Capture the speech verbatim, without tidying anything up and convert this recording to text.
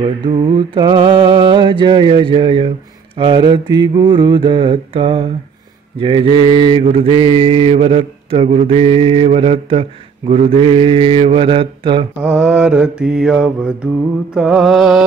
Avadhuta Jai Jai Aarti Guru Datta. Jai Jai Gurudev Datta Gurudev Datta Gurudev Datta. Aarti Avadhuta.